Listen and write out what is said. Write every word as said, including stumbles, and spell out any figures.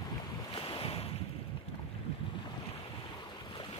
(no speech)